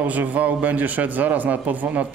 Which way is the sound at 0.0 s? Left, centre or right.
Right.